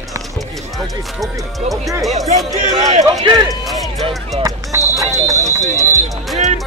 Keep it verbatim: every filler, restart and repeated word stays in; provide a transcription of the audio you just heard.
Go get it. Go get it. Go get it. Go get it. Go get it. Go get it.